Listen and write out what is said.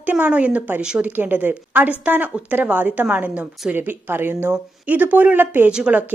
സത്യമാണോ എന്ന് പരിശോധിക്കേണ്ടത് അടിസ്ഥാന ഉത്തരവാദിത്തമാണെന്നും സുരഭി പറയുന്നു. ഇതുപോലുള്ള പേജുകളൊക്കെ.